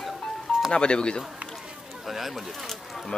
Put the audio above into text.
Kenapa dia begitu? Tanya aja dia.